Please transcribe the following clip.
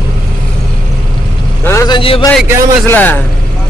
हाँ संजीव भाई, क्या मसला है?